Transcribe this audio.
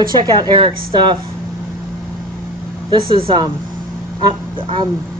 Check out Eric's stuff. This is, I'm